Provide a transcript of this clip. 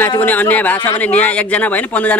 माथि कुनै अन्याय भएको छ भने न्याय एकजना भएन 15 जना।